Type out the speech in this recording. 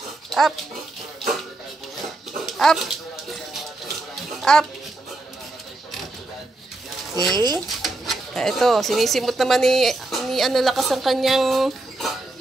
Up. Up. Up. Okay. Ito, sinisimot naman ni ano lakas ang kanyang.